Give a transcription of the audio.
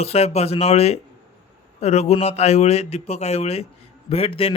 भाऊसाहेब भजनावळे, रघुनाथ आयवळे, दीपक आयवळे भेट देण्या.